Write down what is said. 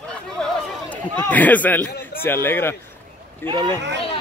Se alegra. Míralo.